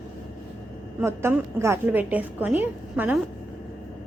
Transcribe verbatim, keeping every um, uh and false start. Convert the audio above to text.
మొత్తం ఘాట్లు పెట్టేసుకొని మనం.